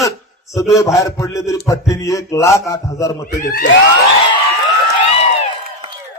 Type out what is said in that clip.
सगळे बाहेर पडले तरी पठ्ठेनी 1,08,000 मतं घेतले.